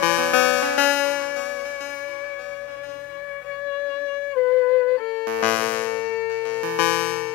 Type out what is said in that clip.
(no speech)